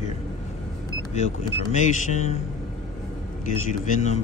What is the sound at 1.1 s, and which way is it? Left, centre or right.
Speech, left.